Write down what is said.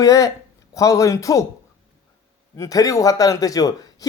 과거인 took 데리고 갔다는 뜻이요.